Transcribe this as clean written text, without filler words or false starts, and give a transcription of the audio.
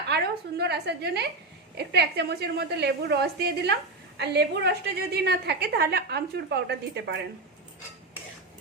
আরও সুন্দর আসার জন্যে একটু এক চামচের মতো লেবুর রস দিয়ে দিলাম। আর লেবুর রসটা যদি না থাকে তাহলে আমচুর পাউডার দিতে পারেন।